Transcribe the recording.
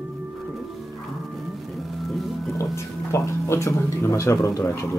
8. 8 puntitos. Demasiado pronto lo ha hecho.